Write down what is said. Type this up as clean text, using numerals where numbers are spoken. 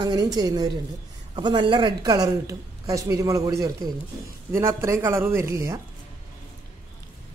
അങ്ങനെയും ചെയ്യുന്നവരുണ്ട്. അപ്പോൾ നല്ല റെഡ് കളർ കിട്ടും കാശ്മീരി മുളക് പൊടി ചേർത്ത് കഴിഞ്ഞാൽ. ഇതിനത്രയും കളറ് വരില്ല.